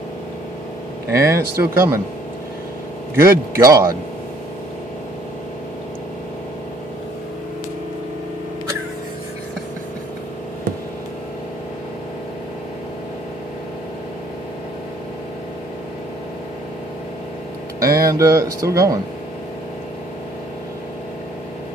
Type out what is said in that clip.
And it's still coming. Good God. And it's still going.